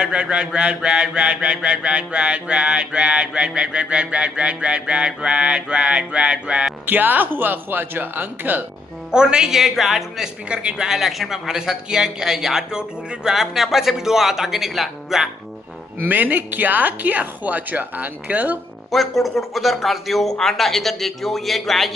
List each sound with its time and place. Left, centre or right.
0.0 s a sound: centre
6.9 s a woman's voice: right
9.1 s speech: centre
10.5 s a sound: right
10.9 s speech: centre
16.0 s a woman's voice: right
18.9 s a man's voice: centre